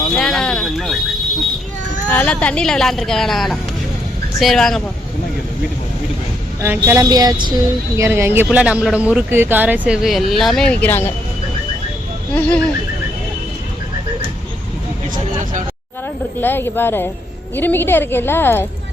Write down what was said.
வேணாம் வேணாம், அதெல்லாம் தண்ணியில் விளாண்டுருக்கேன். வேணாம் வேணாம். சரி வாங்க போ. கிளம்பியாச்சு. இங்கே இருங்க, இங்கே ஃபுல்லாக நம்மளோட முறுக்கு, காரசேவு எல்லாமே விற்கிறாங்க. கரண்ட் இருக்குல்ல, இங்கே பாரு, இருமிக்கிட்டே இருக்கேல்ல.